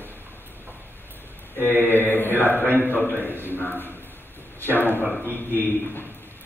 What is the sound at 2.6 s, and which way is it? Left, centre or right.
Speech, right.